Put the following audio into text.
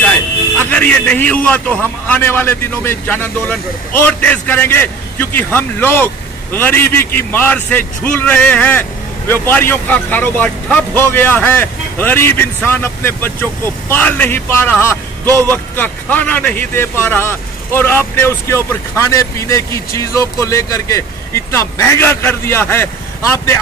जाए। अगर ये नहीं हुआ तो हम आने वाले दिनों में जन आंदोलन और तेज करेंगे, क्योंकि हम लोग गरीबी की मार से झूल रहे हैं, व्यापारियों का कारोबार ठप हो गया है, गरीब इंसान अपने बच्चों को पाल नहीं पा रहा, दो वक्त का खाना नहीं दे पा रहा, और आपने उसके ऊपर खाने पीने की चीजों को लेकर के इतना महंगा कर दिया है। आपने।